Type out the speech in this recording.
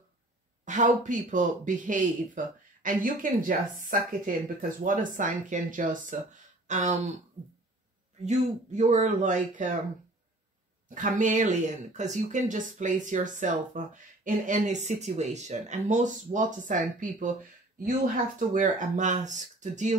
how people behave, and you can just suck it in because water sign can just, you're like chameleon, because you can just place yourself in any situation. And most water sign people, you have to wear a mask to deal.